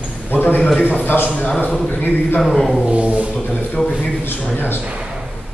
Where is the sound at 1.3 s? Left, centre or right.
Left.